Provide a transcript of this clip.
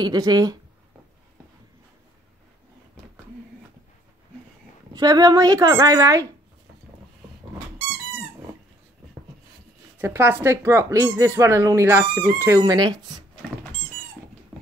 Today. Show everyone what you got, Rai Rai. It's a plastic broccoli. This one will only last about 2 minutes.